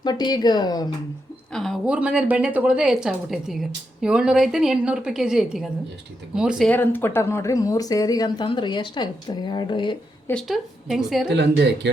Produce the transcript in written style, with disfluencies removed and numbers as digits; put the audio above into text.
But ಈಗ ಊರ ಮನೇಲಿ ಬೆಣ್ಣೆ ತೊಗೊಳೋದೇ ಹೆಚ್ಚಾಗ್ಬಿಟ್ಟೈತಿ ಈಗ. 700 ಐತೆ, 800 ರೂಪಾಯಿ ಕೆಜಿ ಐತಿ ಈಗ ಅದು. ಎಷ್ಟೈತೆ? 3 ಸೇರು ಅಂತ ಕೊಟ್ಟಾರ ನೋಡ್ರಿ. 3 ಸೇರಿಗೆ ಅಂತಂದ್ರೆ ಎಷ್ಟಾಗುತ್ತೆ? ಎರಡು ಎಷ್ಟು ಹೆಂಗೆ ಸೇರು? ಗೊತ್ತಿಲ್ಲ ಅಂದೆ.